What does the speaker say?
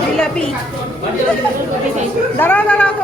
জিলাপি। দাঁড়াও দাঁড়াও।